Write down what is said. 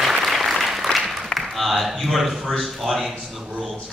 You are the first audience in the world.